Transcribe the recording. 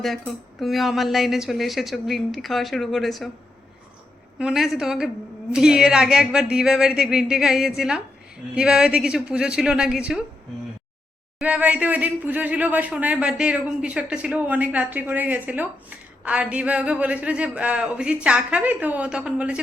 দেখো, তুমিও আমার লাইনে চলে এসেছো, গ্রিন টি খাওয়া শুরু করেছো। মনে আছে তোমাকে বিয়ের আগে একবার দিভাই বাড়িতে গ্রিন টি খাইয়েছিলাম? দিভাই বাড়িতে কিছু পুজো ছিল না কিছু, দিভাই বাড়িতে ওই দিন পুজো ছিল বা সোনার বার্থডে এরকম কিছু একটা ছিল, ও অনেক রাত্রি করে গেছিলো। আর দিভাই ওকে বলেছিল যে অভিজিৎ চা খাবি, তো ও তখন বলেছিল।